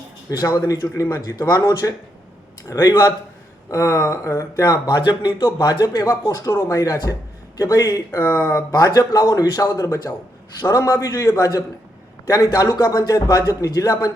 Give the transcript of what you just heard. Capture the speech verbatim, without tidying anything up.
વિસાવદરની ચૂંટણીમાં જીતવાનો છે. રહી વાત ત્યાં ભાજપની, તો ભાજપ એવા પોસ્ટરો માર્યા છે કે ભાઈ ભાજપ લાવો ને વિસાવદર બચાવો. શરમ આવી જોઈએ ભાજપને. ત્યાંની તાલુકા પંચાયત ભાજપની, જિલ્લા પંચાયત.